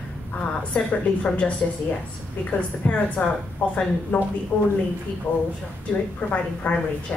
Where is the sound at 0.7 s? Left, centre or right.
Left.